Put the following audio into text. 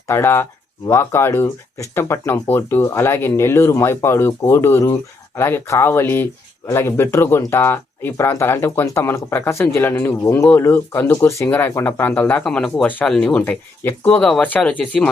తడ, Vakadu, Krishnapatnam port, అలాగే నెల్లూరు, మైపాడు, కోడూరు, అలాగే కావలి, అలాగే బిట్రగుంట ఈ ప్రాంతాలు అంటే కొంత మనకు ప్రకాశం జిల్లా నుండి ఒంగోలు, కందుకూరు, సింగరాయకొండ ప్రాంతాల దాకా మనకు వర్షాలు ఉంటాయి. ఎక్కువగా వర్షాలు వచ్చేసి.